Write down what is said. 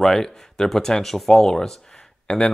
right? Their potential followers. And then